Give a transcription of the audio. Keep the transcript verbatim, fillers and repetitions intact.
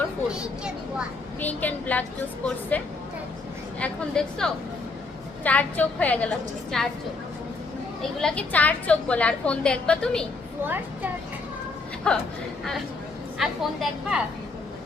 Pink and black. Pink and black choose করছে। এখন দেখছো, চার চোখ হয়ে গেল তুমি, চার চোখ। এগুলাকে চার চোখ বলে। আর ফোন দেখবা তুমি? আর- আর ফোন দেখবা?